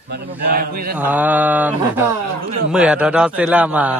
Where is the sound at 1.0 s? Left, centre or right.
Centre.